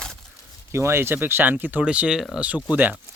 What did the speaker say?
किंवा याच्यापेक्षा आणखी थोडेसे सुकू द्या.